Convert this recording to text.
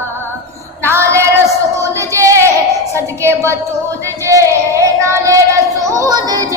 नाले रसूल जे सदके बतूल जे, नाले रसूल।